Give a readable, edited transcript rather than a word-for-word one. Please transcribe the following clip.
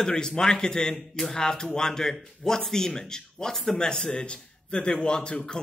There is marketing, you have to wonder, what's the image? What's the message that they want to